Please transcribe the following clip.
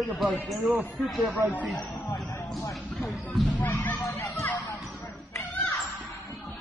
Bryce. Maybe a little scoop there, Brycey.